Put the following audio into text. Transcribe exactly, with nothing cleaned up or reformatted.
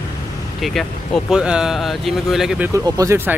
ठीक है। ओप्पो जी में कोयला के बिल्कुल अपोजिट साइड।